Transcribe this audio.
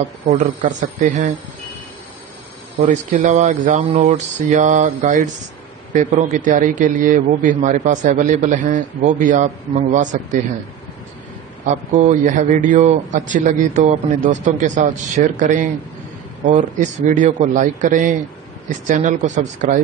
आप ऑर्डर कर सकते हैं। और इसके अलावा एग्ज़ाम नोट्स या गाइड्स पेपरों की तैयारी के लिए वो भी हमारे पास अवेलेबल हैं, वो भी आप मंगवा सकते हैं। आपको यह वीडियो अच्छी लगी तो अपने दोस्तों के साथ शेयर करें और इस वीडियो को लाइक करें, इस चैनल को सब्सक्राइब।